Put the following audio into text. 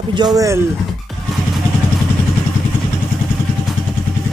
Joel.